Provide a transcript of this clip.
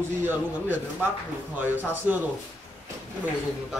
Fuji luôn gắn liền với các bác từ thời xa xưa rồi. Cái đồ dùng cá.